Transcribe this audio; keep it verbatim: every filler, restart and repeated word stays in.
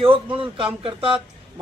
सेवक म्हणून काम करतात.